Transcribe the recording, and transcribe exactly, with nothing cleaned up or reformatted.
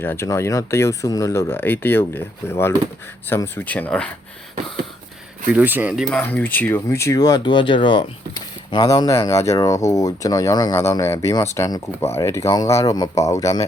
ကျွန်တော်ရင်တော့တရုတ်စုမလို့လောက်တာအဲ့တရုတ်လေဝယ်သွားလို့ဆက်မစုချင်တော့တာ။ပြီးလို့ရှိရင်ဒီမှာမြူချီတို့မြူချီတို့ကသူကကြတော့ကိုးထောင်တန်ကကြတော့ဟိုကျွန်တော်ရောင်းတဲ့ကိုးထောင်တန်ဘေးမှာ stand နှစ်ခုပါတယ်ဒီကောင်ကတော့မပါဘူး။ဒါပေမဲ့။